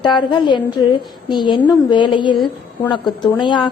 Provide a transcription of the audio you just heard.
என்று நீ எண்ணும் வேளையில் உனக்கு துணையாக.